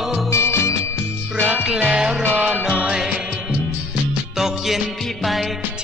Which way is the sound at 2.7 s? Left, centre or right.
Centre.